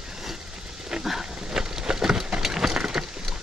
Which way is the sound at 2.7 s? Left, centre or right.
Right.